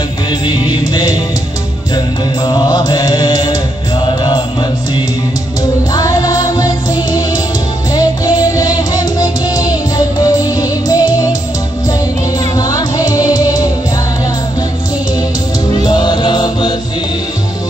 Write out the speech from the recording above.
नगरी में जन्मा है प्यारा मसीह। दुलारा मसीह बैतलहम की नगरी में जन्मा है प्यारा मसीह। दुलारा मसीह।